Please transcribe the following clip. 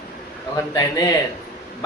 তখন তাইনের।